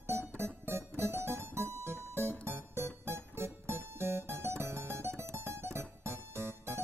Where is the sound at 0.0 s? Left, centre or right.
Right.